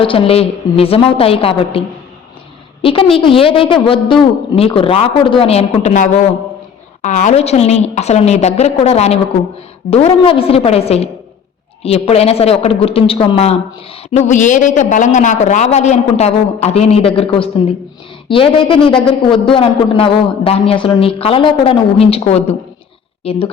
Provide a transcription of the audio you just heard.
ఆలోచనలే నిజమవుతాయి కాబట్టి. ఇక నీకు ఏదైతే వద్దు, నీకు రాకూడదు అని అనుకుంటున్నావో ఆ ఆలోచనల్ని అసలు నీ దగ్గరకు కూడా రానివ్వకు, దూరంగా విసిరిపడేసేయి. ఎప్పుడైనా సరే ఒకటి గుర్తుంచుకోమ్మా, నువ్వు ఏదైతే బలంగా నాకు రావాలి అనుకుంటావో అదే నీ దగ్గరకు వస్తుంది. ఏదైతే నీ దగ్గరికి వద్దు అని అనుకుంటున్నావో దాన్ని అసలు నీ కలలో కూడా నువ్వు ఊహించుకోవద్దు. ఎందుకంటే